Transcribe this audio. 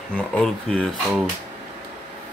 My older PS4.